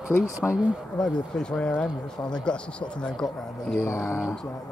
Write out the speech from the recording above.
Police, maybe? Or maybe the police or air ambulance one. They've got the sort of thing they've got round there. Yeah. Like.